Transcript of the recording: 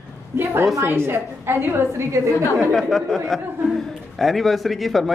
ये फरमाइश है एनिवर्सरी के दिन। एनिवर्सरी की फरमाइश।